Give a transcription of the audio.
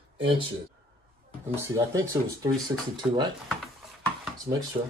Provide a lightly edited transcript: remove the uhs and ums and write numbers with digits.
inches. Let me see. I think it was 362, right? Let's make sure.